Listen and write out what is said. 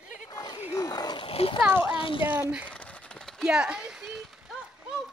He fell and yeah.